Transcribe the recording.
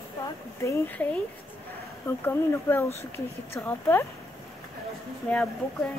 Vaak been geeft, dan kan hij nog wel eens een keertje trappen. Maar ja, bokken.